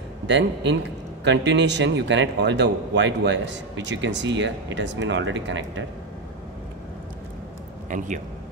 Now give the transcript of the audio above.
Then in continuation you connect all the white wires, which you can see here, it has been already connected, and here.